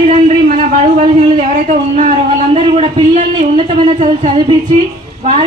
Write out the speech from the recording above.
తల్లిదండ్రి మన బడుగు బలహీనులు ఎవరైతే ఉన్నారో వాళ్ళందరూ కూడా పిల్లల్ని ఉన్నతమైన చదువులు చదివించి వారి.